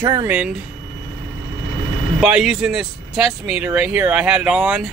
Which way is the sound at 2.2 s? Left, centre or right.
Centre.